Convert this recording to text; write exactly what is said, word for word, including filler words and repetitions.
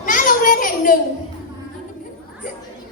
ณโรงเรียนแห่งหนึ่ง